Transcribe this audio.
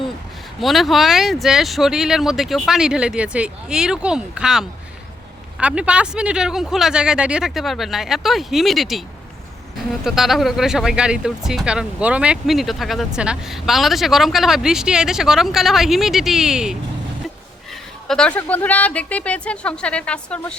মনে হয় যে শরীরের মধ্যে কেউ পানি ঢেলে দিয়েছে, এইরকম ঘাম। আপনি 5 মিনিট এরকম খোলা জায়গায় দাঁড়িয়ে থাকতে পারবেন না, এত হিউমিডিটি। তো তাড়াহুড়ো করে সবাই গাড়িতে উঠছি, কারণ গরমে 1 মিনিটও থাকা যাচ্ছে না। বাংলাদেশে গরমকালে হয় বৃষ্টি, এই দেশে গরমকালে হয় হিউমিডিটি। তো দর্শক বন্ধুরা, দেখতেই পেয়েছেন সংসারের কাজকর্ম।